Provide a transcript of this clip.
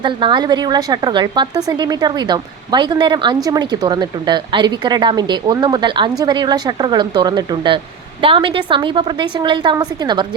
മുതൽ 4 വരെയുള്ള ഷട്ടറുകൾ 10 സെന്റിമീറ്റർ വീതം വൈകുന്നേരം 5 മണിക്ക് തുറന്നിട്ടുണ്ട്. അരുവിക്കര ഡാമിന്റെ 1 മുതൽ 5 വരെയുള്ള ഷട്ടറുകളും തുറന്നിട്ടുണ്ട്. ഡാമിന്റെ സമീപ പ്രദേശങ്ങളിൽ താമസിക്കുന്നവർ.